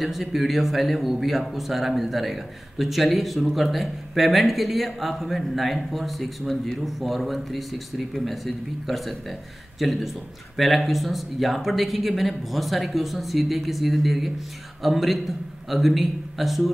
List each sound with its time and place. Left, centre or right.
0.0 s speech: centre